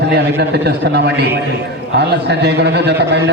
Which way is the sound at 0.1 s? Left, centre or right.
Right.